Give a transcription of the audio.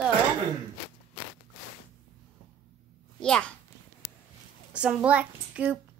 So, yeah. Some black goop.